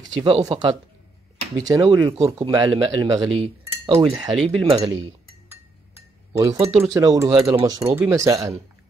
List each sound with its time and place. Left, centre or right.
0.2 s speech: centre
3.3 s cutlery: right
4.2 s speech: centre
4.6 s speech: right
6.3 s speech: centre